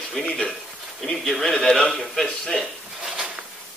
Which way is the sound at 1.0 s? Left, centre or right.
Centre.